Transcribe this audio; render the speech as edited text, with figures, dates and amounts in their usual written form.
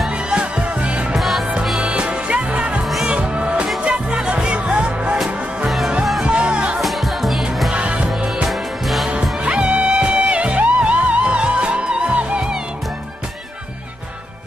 Be love. It must be. Just gotta be. It just gotta be love.